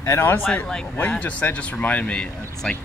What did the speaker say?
And honestly, what you just said just reminded me, it's like